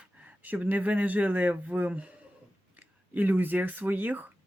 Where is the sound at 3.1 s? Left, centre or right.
Right.